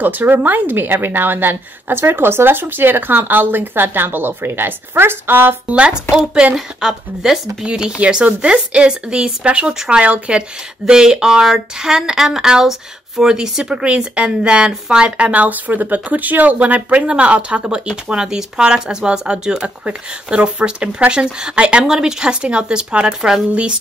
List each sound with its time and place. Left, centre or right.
0.0 s a woman's voice: right
5.7 s speech: centre